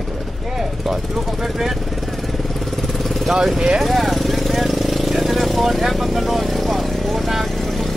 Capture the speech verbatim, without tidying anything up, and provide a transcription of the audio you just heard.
Yeah. Right. You go wait, wait. Go here? Yeah, wait, wait. The telephone have bungalow, you go. Go now, you go.